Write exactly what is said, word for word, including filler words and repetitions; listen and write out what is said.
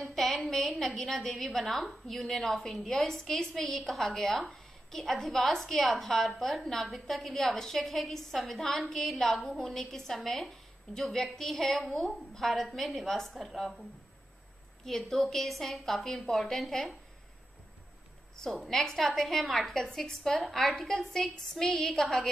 Ten में नगीना देवी बनाम union of India, इस केस में ये कहा गया कि अधिवास के आधार पर नागरिकता के लिए आवश्यक है कि संविधान के लागू होने के समय जो व्यक्ति है वो भारत में निवास कर रहा हो। ये दो केस हैं, काफी इंपॉर्टेंट है। सो next आते हैं हम आर्टिकल सिक्स पर। आर्टिकल सिक्स में ये कहा गया।